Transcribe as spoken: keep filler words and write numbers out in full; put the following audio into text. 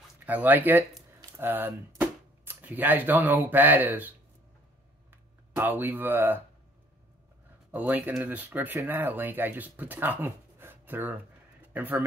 I like it. Um, if you guys don't know who Pat is, I'll leave a, a link in the description. Not a link, I just put down their information.